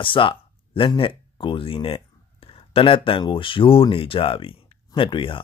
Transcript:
အစလက်နက်ကိုစီနဲ့တနက်တန်ကိုရိုးနေကြပြီငှက်တွေဟာ။